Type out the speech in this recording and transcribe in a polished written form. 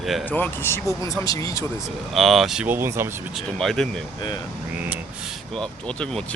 예. 정확히 15분 32초 됐습니다. 아, 15분 32초 좀 많이 됐네요. 예. 어차피 뭐.